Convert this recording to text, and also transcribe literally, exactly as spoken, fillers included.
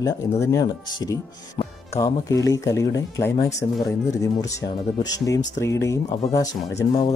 എന്ന് തന്നെയാണ് ശരി. കാമകേളി കലയുടെ ക്ലൈമാക്സ് എന്ന് പറയുന്നത് രതിമൂർച്ചയാണ്. അത് പുരുഷന്റെയും സ്ത്രീയുടെയും അവകാശമാണ്, ജന്മാവകാശം.